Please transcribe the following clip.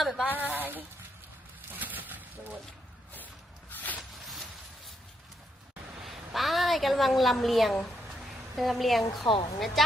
บ๊ายบาย ไปกำลังลำเลียงของนะจ๊ะ